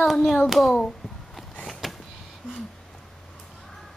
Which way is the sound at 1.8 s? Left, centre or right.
Centre.